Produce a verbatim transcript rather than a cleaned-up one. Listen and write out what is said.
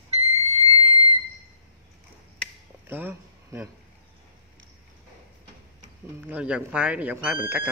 Đó nè, nó vẫn phái, nó vẫn phái mình cắt.